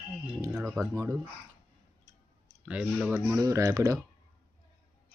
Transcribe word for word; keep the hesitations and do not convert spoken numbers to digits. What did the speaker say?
ఐదు వందల పదమూడు, ఐదు వందల పదమూడు ర్యాపిడో.